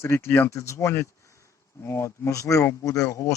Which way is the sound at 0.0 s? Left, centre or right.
Left.